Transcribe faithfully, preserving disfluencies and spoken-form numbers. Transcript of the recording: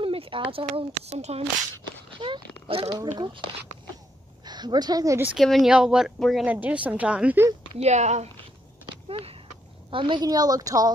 Make ads our own sometimes. Yeah, like our own cool. We're technically just giving y'all what we're gonna do sometime. Yeah. I'm making y'all look tall.